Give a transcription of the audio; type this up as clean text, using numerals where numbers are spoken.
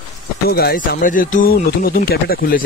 তো গাইস, আমরা যেহেতু নতুন নতুন ক্যাফেটা খুলেছি।